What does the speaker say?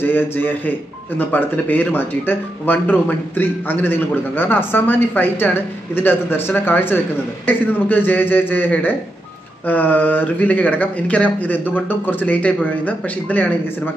ജയ ജയ ഹേ എന്ന പടത്തിന്റെ പേര് മാറ്റിയിട്ട് വണ്ടർ വുമൺ 3 അങ്ങനെ എന്തെങ്കിലും കൊടുക്കാം. കാരണം അസാമാന്യ ഫൈറ്റാണ് ഇതിന്റെ അകത്ത് ദർശന കാഴ്ചവെക്കുന്നത്. ഇത് നമുക്ക് ജയ ജയ ജയ ഹേയുടെ റിവ്യൂയിലേക്ക് കിടക്കാം. എനിക്കറിയാം ഇത് എന്തുകൊണ്ടും കുറച്ച് ലേറ്റായി പോയെന്ന്, പക്ഷേ ഇന്നലെയാണ് എനിക്ക് സിനിമ.